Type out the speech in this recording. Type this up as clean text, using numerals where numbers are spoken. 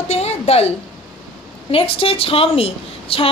होते हैं? दल। नेक्स्ट है छावनी।